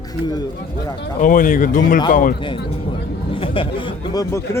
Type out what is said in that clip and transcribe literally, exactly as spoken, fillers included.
그 뭐랄까 어머니 그 눈물방울. 네, 눈물. 뭐, 뭐 그런.